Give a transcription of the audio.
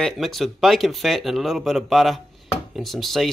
Mixed with bacon fat and a little bit of butter and some sea